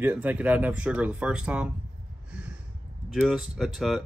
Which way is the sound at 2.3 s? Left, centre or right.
Centre.